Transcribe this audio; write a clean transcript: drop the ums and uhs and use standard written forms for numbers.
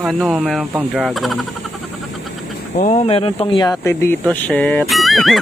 Ano, meron pang dragon. Oh, meron pang yate dito, shit.